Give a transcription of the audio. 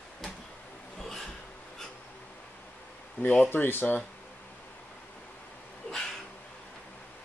Give me all three, son.